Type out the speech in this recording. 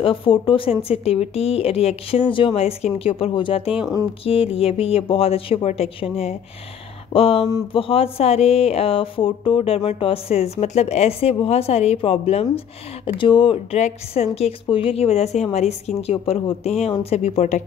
Photo sensitivity reactions जो हमारी skin के ऊपर हो जाते हैं उनके लिए भी ये बहुत अच्छी प्रोटेक्शन है। बहुत सारे फोटो डर्मेटोसिस, मतलब ऐसे बहुत सारे प्रॉब्लम्स जो डायरेक्ट सन के एक्सपोजर की वजह से हमारी स्किन के ऊपर होते हैं, उनसे भी प्रोटेक्ट।